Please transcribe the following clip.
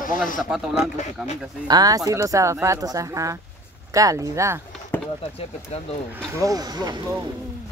Ponga su zapato blanco y su camisa así. Ah, sí, los zapatos, ajá. Calidad. Ahí va a estar Chepe tirando flow, flow, flow.